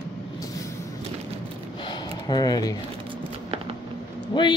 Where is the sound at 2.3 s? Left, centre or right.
Centre.